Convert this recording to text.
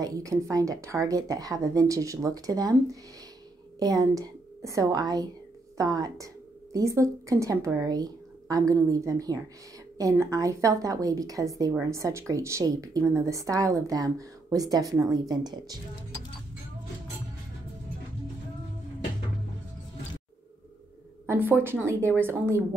That you can find at Target that have a vintage look to them. And so I thought, these look contemporary, I'm going to leave them here. And I felt that way because they were in such great shape, even though the style of them was definitely vintage. Unfortunately, there was only